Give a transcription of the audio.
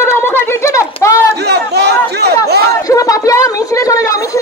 মুখার্জি জিন্দাবাদ। শুভ পাপিয়া, মিছিলে চলে যাও, মিছিলে।